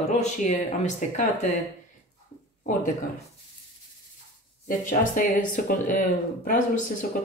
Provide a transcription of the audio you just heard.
Roșie, amestecate, ori de care. Deci asta e, prazul se socotește.